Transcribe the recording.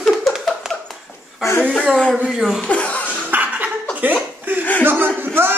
¿Qué? No, no.